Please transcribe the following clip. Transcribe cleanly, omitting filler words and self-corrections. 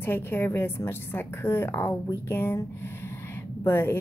Take care of it as much as I could all weekend, but it